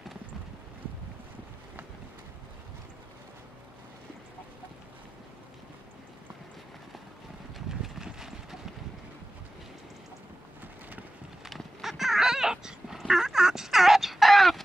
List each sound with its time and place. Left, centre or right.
7.5 s clip-clop: centre
11.4 s dog: centre